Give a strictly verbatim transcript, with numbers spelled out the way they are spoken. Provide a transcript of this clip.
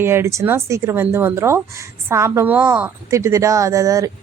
ஆகிடுச்சுன்னா சீக்கிரம் வெந்து வந்துடும். சாப்பிடவும் திட்டு திட்டாக அதாவது.